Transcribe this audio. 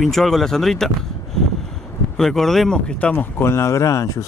Pinchó algo la Sandrita. Recordemos que estamos con la gran.